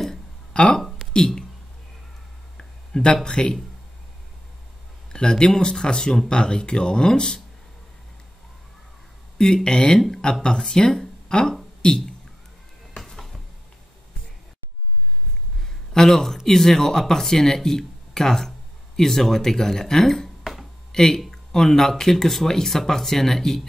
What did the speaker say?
À I. D'après la démonstration par récurrence, UN appartient à I. Alors, U0 appartient à I car U0 est égal à 1 et on a, quel que soit x appartient à I,